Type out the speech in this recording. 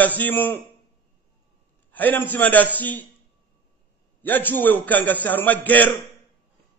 Lazimu, haina mdzima ndasi yadjuwe uka ngasi harumwa guerre,